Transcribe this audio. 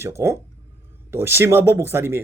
또 심하보 목사님이.